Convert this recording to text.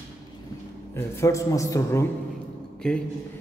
First master room, okay.